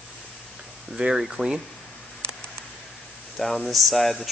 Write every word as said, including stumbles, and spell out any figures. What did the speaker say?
Very clean. Down this side, the